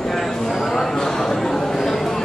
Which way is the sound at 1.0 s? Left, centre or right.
Centre.